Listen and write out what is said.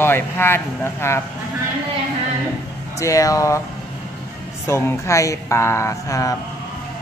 อยพันนะครับ อาหารเลยอาหาร แจ่วส้มไข่ปลาครับ